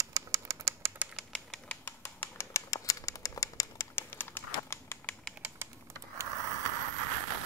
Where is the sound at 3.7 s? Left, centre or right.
Left.